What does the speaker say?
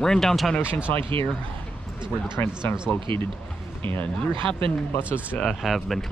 We're in downtown Oceanside here. It's where the transit center is located, and there have been buses have been coming.